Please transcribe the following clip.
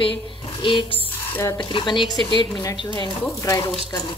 तकरीबन 1 से 1.5 मिनट जो है इनको ड्राई रोस्ट कर लेते।